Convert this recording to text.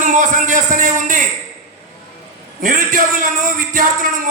మోసం చేస్తూనే ఉంది. నిరుద్యోగులను, విద్యార్థులను.